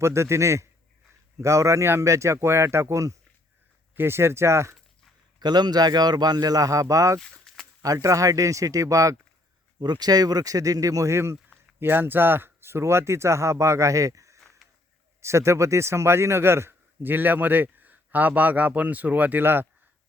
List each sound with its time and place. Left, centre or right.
0.0 s speech: right
3.9 s speech: right
5.4 s a man's voice: right
7.2 s a sound: centre
8.0 s speech: right
9.8 s a man's voice: right